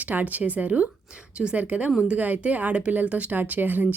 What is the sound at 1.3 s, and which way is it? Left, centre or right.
Speech, right.